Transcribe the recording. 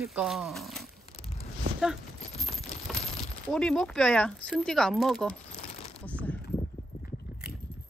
그러니까. 자, 오리 목뼈야. 순디가 안 먹어. 먹었어요.